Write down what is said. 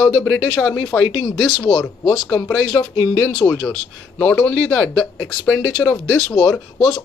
Now, the British army fighting this war was comprised of Indian soldiers. Not only that, the expenditure of this war was